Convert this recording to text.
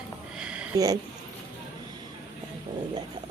তারপরে দেখা।